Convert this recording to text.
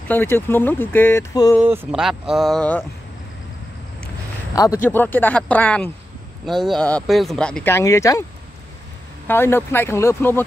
ផ្លូវនៅជើងភ្នំហ្នឹងគឺគេធ្វើសម្រាប់ឲ្យប្រជាពលរដ្ឋគេដើរហាត់ប្រាណនៅពេលសម្រាប់ពីការងារអញ្ចឹងហើយនៅផ្នែកខាងលើភ្នំ។